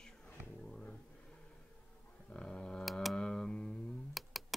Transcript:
4.